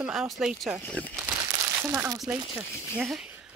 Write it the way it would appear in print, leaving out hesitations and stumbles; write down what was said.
Something else later. Something else later, yeah?